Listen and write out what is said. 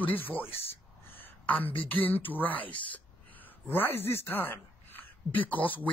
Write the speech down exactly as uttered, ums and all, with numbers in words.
To this voice and begin to rise. Rise this time because we.